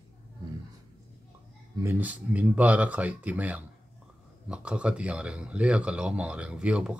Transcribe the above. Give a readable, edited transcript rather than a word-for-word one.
Min bar a khaih ti mai ang. Mak kha ka ti ang reng hle a, ka lawm ang reng viau bawk.